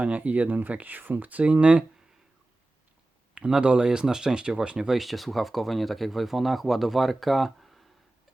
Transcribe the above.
I jeden jakiś funkcyjny. Na dole jest na szczęście właśnie wejście słuchawkowe, nie tak jak w iPhone'ach, ładowarka.